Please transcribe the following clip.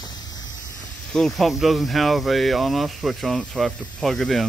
This little pump doesn't have a on-off switch on it, so I have to plug it in.